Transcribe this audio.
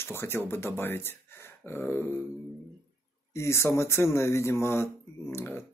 Что хотел бы добавить. И самое ценное, видимо,